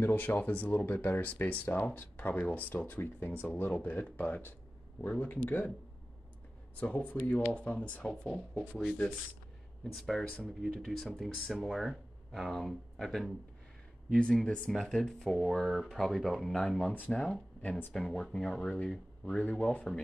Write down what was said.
Middle shelf is a little bit better spaced out. Probably will still tweak things a little bit, but we're looking good. So hopefully you all found this helpful. Hopefully this inspires some of you to do something similar. I've been using this method for probably about 9 months now, and it's been working out really, really well for me.